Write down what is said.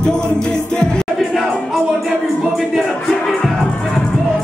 Don't wanna miss that. Checking out. I want every woman that I'm checking out. When I go.